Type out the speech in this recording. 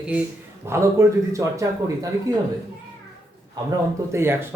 ভালো করে যদি চর্চা করি তাহলে কি হবে, আমরা অন্তত এই 100।